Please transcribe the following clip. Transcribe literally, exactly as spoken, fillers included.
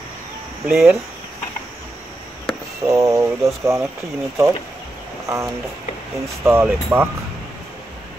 blade. So we're just gonna clean it up and install it back.